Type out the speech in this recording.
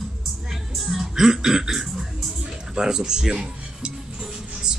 Bardzo przyjemny.